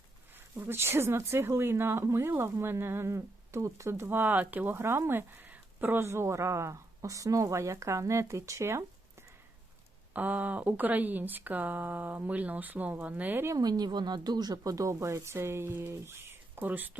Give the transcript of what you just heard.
Величезна цеглина мила в мене тут 2 кілограми, прозора основа, яка не тече. Українська мильна основа Нері. Мені вона дуже подобається і користуюся.